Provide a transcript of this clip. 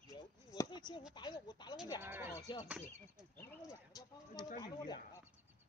我特清楚，打了我两个，好像是，打了我两个，打了我两个。